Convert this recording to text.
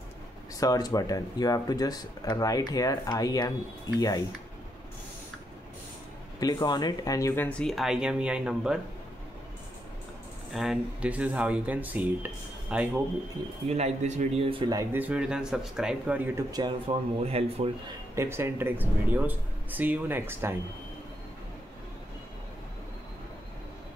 Search button. You have to just write here IMEI. Click on it and you can see IMEI number, and this is how you can see it. I hope you like this video. If you like this video, then subscribe to our YouTube channel for more helpful tips and tricks videos. See you next time.